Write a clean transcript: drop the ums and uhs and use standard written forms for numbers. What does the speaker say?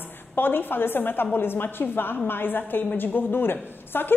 podem fazer seu metabolismo ativar mais a queima de gordura. Só que